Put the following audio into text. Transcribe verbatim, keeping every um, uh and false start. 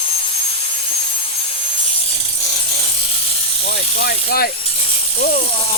ก้อยก้อยก้อย โอ้